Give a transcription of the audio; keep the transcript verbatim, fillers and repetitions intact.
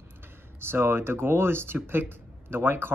So the goal is to pick the white card.